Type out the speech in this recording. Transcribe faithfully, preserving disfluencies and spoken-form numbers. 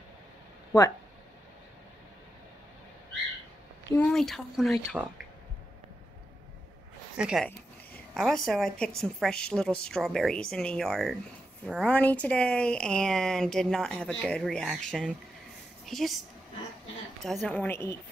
What? You only talk when I talk. Okay. Also, I picked some fresh little strawberries in the yard for Ronnie today and did not have a good reaction. He just doesn't want to eat.